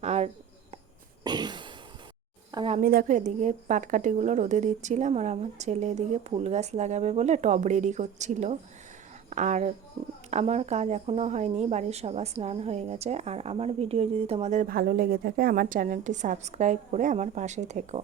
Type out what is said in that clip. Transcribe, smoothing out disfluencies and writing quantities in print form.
আর আর আমি দেখো এদিকে পাটকাঠিগুলো রোদে দিচ্ছিলাম, আর আমার ছেলে এদিকে ফুল গাছ লাগাবে বলে টব রেডি করছিল। আর আমার কাজ এখনও হয়নি, বাড়ির সবার স্নান হয়ে গেছে। আর আমার ভিডিও যদি তোমাদের ভালো লেগে থাকে আমার চ্যানেলটি সাবস্ক্রাইব করে আমার পাশে থেকো।